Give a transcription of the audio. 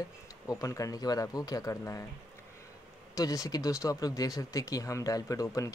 Open करने के बाद आपको क्या करना है, तो जैसे कि दोस्तों आप लोग देख सकते हैं कि हम dial pad open.